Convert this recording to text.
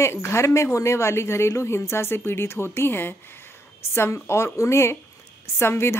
घर में होने वाली घरेलू हिंसा से पीड़ित होती हैं और उन्हें संविधान।